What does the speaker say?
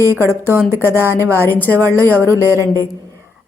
కడుపుతో ఉంది కదా అని వారించే వాళ్ళు ఎవరూ లేరండి.